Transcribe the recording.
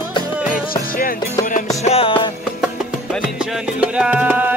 Ira itceccan di kur amcan. Mani ǧǧan idurar